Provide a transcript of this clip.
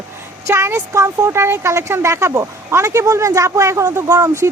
Chinese কমফোর্টারের collection দেখাবো। অনেকে বলবেন যে আপু এখনো তো গরম, শীত।